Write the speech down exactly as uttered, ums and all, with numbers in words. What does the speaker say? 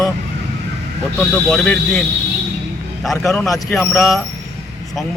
অত্যন্ত গর্বের দিন, তার কারণ আজকে আমরা।